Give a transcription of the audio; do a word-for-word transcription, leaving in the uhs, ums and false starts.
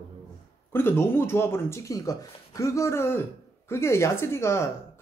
그러니까 너무 좋아버리면 찍히니까 그거를 그게 야스리가.